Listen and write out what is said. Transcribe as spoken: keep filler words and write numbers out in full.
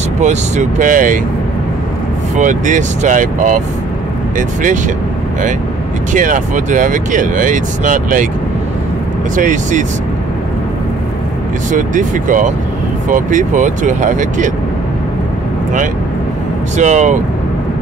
Supposed to pay for this type of inflation, right? You can't afford to have a kid, right? It's not like, that's why you see it's it's so difficult for people to have a kid, right? So.